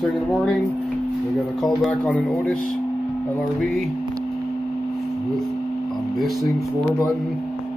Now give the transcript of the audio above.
Thing in the morning, we got a call back on an Otis LRV with a missing floor button.